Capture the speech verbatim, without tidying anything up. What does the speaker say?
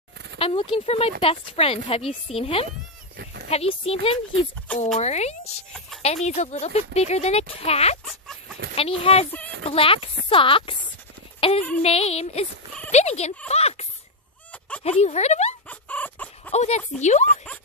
I'm looking for my best friend. Have you seen him? Have you seen him? He's orange, and he's a little bit bigger than a cat, and he has black socks, and his name is Finnegan Fox. Have you heard of him? Oh, that's you?